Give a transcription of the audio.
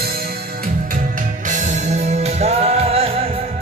Chiều nay.